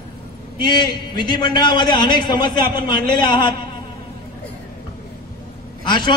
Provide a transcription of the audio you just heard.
की विधिमंडळामध्ये अनेक समस्या आपण मांडलेल्या आहात.